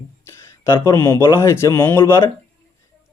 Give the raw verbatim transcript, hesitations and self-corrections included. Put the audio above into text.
তারপর বলা হয়েছে মঙ্গলবার।